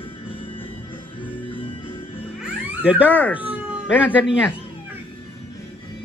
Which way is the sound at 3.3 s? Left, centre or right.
Centre.